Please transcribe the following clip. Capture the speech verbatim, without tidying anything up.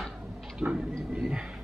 Three.